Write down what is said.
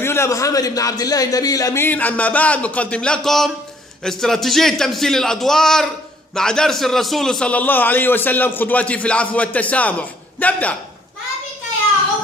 نبينا محمد بن عبد الله النبي الأمين. أما بعد، نقدم لكم استراتيجية تمثيل الأدوار مع درس الرسول صلى الله عليه وسلم، قدوتي في العفو والتسامح. نبدأ. ما بك يا عمر؟